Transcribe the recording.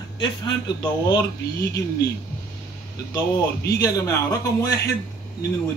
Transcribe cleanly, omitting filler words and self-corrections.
افهم الدوار بيجي منين. الدوار بيجي يا جماعة رقم واحد من الودان.